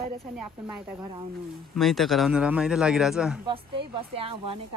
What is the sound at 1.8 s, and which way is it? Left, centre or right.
Speech, centre.